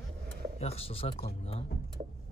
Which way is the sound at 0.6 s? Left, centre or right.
Left.